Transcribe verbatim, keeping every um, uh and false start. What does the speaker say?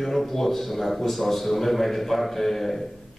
Eu nu pot să-mi acuz sau să merg mai departe.